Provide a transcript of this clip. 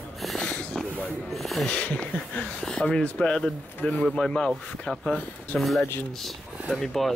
This is your life now. I mean, it's better than with my mouth, Kappa. Some legends. Let me borrow.